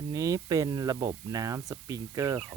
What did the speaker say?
นี้เป็นระบบน้ำสปริงเกอร์ของ